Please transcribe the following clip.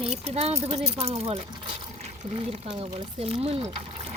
நேற்று தான் இது பண்ணியிருப்பாங்க போல், புரிஞ்சிருப்பாங்க போல். செம்மண்.